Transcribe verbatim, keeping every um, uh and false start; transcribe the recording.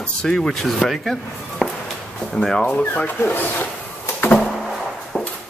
See which is vacant, and they all look like this.